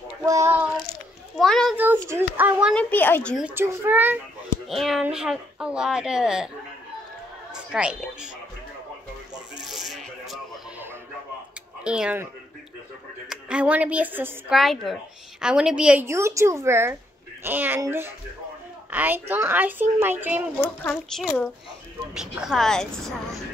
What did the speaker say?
Well, one of those, I want to be a YouTuber and have a lot of subscribers. And I want to be a subscriber. I want to be a YouTuber, and I think my dream will come true because.